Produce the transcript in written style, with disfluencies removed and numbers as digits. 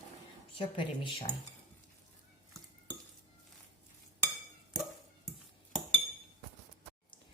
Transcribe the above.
Все перемішаю.